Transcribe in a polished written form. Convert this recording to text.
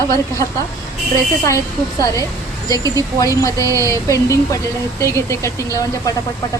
बरं का. आता ड्रेसेस आहेत खूप सारे, जे की दिपावळीमध्ये पेंडिंग पडलेले आहेत, ते घेते कटिंगला, म्हणजे पटापट पटापट.